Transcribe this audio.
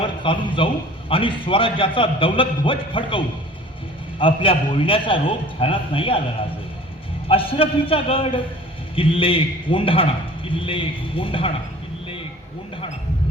चालून जाऊ आणि स्वराज्याचा दौलत ध्वज फडकवू. आपल्या बोलण्याचा रोग ध्यानात नाही आला राज. अशरफीचा गड. किल्ले कोंढाणा, किल्ले कोंढाणा, किल्ले कोंढाणा.